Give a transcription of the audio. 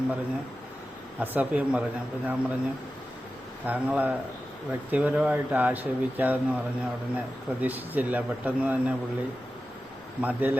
പറഞ്ഞ് അസഭ്യം പറഞ്ഞു. അപ്പോൾ ഞാൻ പറഞ്ഞു, താങ്കളെ വ്യക്തിപരമായിട്ട് ആക്ഷേപിക്കാതെന്ന് പറഞ്ഞ ഉടനെ പ്രതീക്ഷിച്ചില്ല, പെട്ടെന്ന് തന്നെ പുള്ളി മദ്യ.